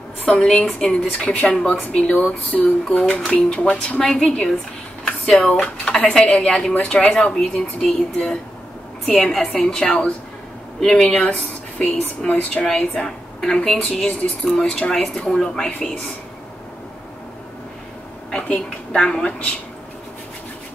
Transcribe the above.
Some links in the description box below to go binge watch my videos. So as I said earlier, the moisturizer I'll be using today is the TM Essentials Luminous Face Moisturizer, and I'm going to use this to moisturize the whole of my face. I think that much.